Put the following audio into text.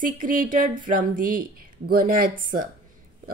Secreted from the gonads.